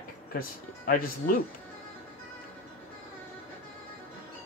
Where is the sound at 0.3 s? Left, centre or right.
Left.